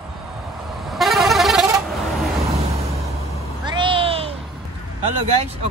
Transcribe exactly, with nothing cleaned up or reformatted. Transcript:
Hore. Halo guys.